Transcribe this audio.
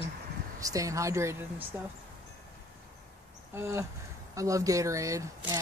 Staying hydrated and stuff. I love Gatorade.